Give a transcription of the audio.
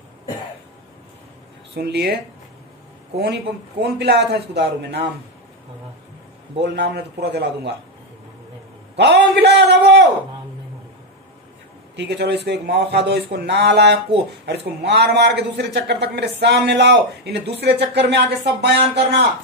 सुन लिए, कौन पिलाया था इसको दारू में? नाम बोल, नाम नहीं तो पूरा जला दूंगा। कौन पिलाया था वो? ठीक है चलो, इसको एक मौका दो, इसको नालायक को, और इसको मार मार के दूसरे चक्कर तक मेरे सामने लाओ। इन्हें दूसरे चक्कर में आके सब बयान करना।